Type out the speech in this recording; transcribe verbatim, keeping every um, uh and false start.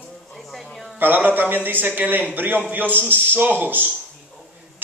La palabra también dice que el embrión vio sus ojos.